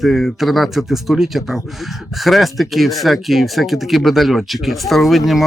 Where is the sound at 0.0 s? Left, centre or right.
Centre.